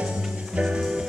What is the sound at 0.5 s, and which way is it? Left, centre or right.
Music, centre.